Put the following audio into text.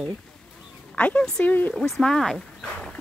I can see with my eye.